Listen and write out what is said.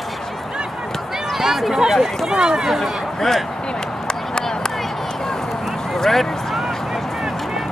Come on, Red. Anyway. Red.